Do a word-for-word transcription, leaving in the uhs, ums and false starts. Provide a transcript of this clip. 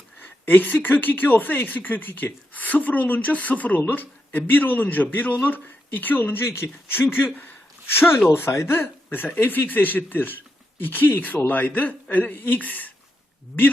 Eksi kök iki olsa eksi kök iki. sıfır olunca sıfır olur. E bir olunca bir olur. iki olunca iki. Çünkü şöyle olsaydı mesela fx eşittir iki x olaydı. E, x bir.